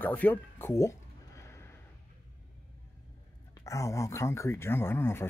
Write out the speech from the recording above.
Garfield, cool. Oh, wow, Concrete Jungle. I don't know if I've